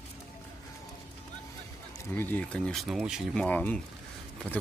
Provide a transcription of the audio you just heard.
Людей, конечно, очень мало. Ну, по